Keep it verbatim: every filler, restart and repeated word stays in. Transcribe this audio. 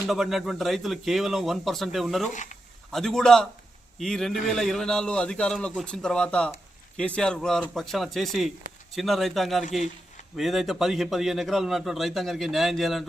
ఉండబడినటువంటి రైతులు కేవలం వన్ పర్సెంటే ఉన్నారు. అది కూడా ఈ రెండు వేల ఇరవై నాలుగు అధికారంలోకి వచ్చిన తర్వాత కేసీఆర్ గారు ప్రక్షాళన చేసి చిన్న రైతాంగానికి, ఏదైతే పదిహేను పదిహేను ఎకరాలు ఉన్నటువంటి రైతాంగానికి న్యాయం చేయాలంటే.